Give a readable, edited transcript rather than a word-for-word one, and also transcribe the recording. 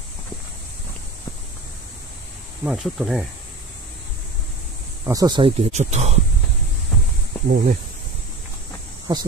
まあちょっとね、朝咲いてちょっと、もうね、走